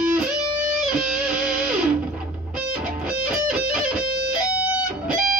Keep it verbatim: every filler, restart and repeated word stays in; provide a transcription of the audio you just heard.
(no speech)